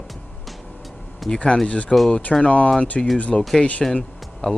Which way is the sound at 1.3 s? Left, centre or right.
Left.